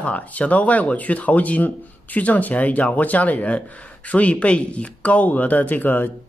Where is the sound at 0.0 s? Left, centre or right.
Left.